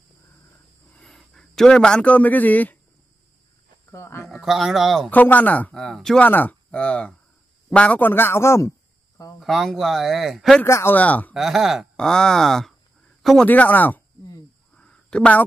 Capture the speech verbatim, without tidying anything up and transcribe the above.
Trước đây bà ăn cơm với cái gì? Không ăn. Không ăn đâu. Không ăn à? À. Chưa ăn à? Ờ. Bà có còn gạo không? Không. Không vậy. Hết gạo rồi à? À. À, không còn tí gạo nào. Ừ. Thế bà có